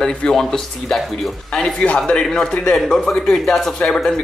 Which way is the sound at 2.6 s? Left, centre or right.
Centre.